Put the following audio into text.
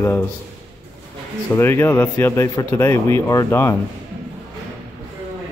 Those. So there you go. That's the update for today. We are done.